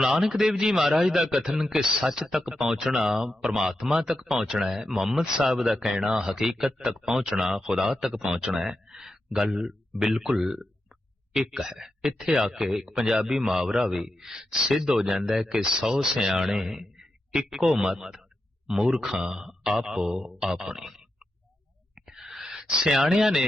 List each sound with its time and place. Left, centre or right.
0.0 s a man's voice: centre
3.8 s a man's voice: right
21.9 s a sound: centre